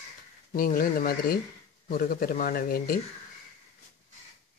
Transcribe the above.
நீங்களும் இந்த மாதிரி முருகப்பெருமானை வேண்டி.